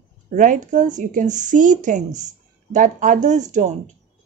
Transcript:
Right, girls? You can see things that others don't.